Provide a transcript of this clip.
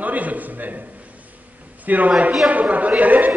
Γνωρίζω τι συμβαίνει. Στη Ρωμαϊκή Αυτοκρατορία δεν.